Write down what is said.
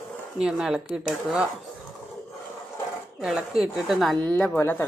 ഇനി ഒന്ന് ഇളക്കിയിട്ടേക്കുക. ഇളക്കിയിട്ടിട്ട് നല്ല പോലെ.